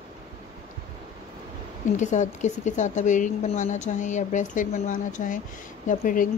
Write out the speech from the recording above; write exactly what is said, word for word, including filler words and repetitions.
इनके साथ किसी के साथ आप इयरिंग बनवाना चाहें या ब्रेसलेट बनवाना चाहें या फिर रिंग।